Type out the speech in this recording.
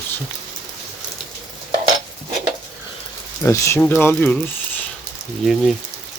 Evet, şimdi alıyoruz. Yeni.